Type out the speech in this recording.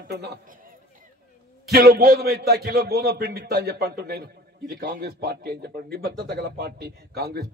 అంటున్నా. కిలో గోధుమ ఇస్తా, కిలో గోధుమ పిండి ఇస్తా అని చెప్పి అంటున్నాను. ఇది కాంగ్రెస్ పార్టీ అని చెప్పండి. నిబద్ధత గల పార్టీ కాంగ్రెస్.